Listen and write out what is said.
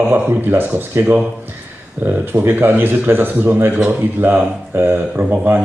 Pawła Hulki-Laskowskiego, człowieka niezwykle zasłużonego i dla promowania.